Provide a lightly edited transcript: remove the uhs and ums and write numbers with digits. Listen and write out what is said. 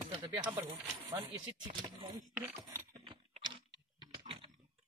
नाथाय बे हाम्बारखौ माने एसे थिग।